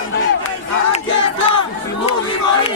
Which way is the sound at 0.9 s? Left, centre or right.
Centre.